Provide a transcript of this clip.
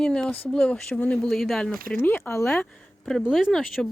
Не особливо, щоб вони були ідеально прямі, але приблизно, щоб.